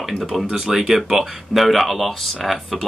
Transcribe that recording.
In the Bundesliga, but no doubt a loss for